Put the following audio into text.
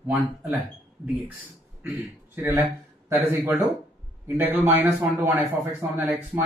One അല്ലേ? Dx, ശരിയല്ലേ? That is equal to integral minus 1 to 1 f of x എന്ന് പറഞ്ഞാൽ എക്സ്.